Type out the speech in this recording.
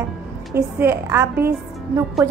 इससे आप भी इस लुक को।